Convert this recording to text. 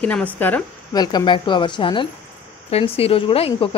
నమస్కారం. Welcome back to our channel. Friends, ఈరోజు కూడా ఇంకొక